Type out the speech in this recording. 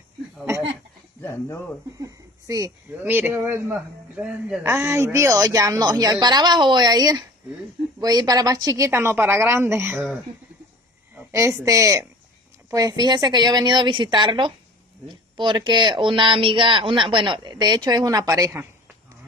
Ah, ya no. Sí, mire. Yo la quiero ver más grande. La quiero ver Ay, Dios, ya no, ya para abajo voy a ir. ¿Sí? Voy a ir para más chiquita, no para grande. Ah, Pues fíjese que yo he venido a visitarlo. ¿Sí? Porque una amiga, bueno, de hecho es una pareja.